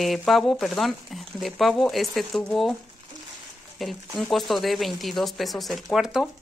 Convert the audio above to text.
Pavo, perdón, de pavo. Este tuvo un costo de 22 pesos el cuarto.